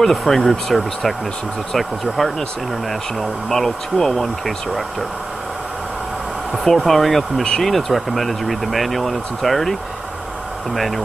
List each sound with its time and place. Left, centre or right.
0.0 s speech: centre
6.5 s speech: centre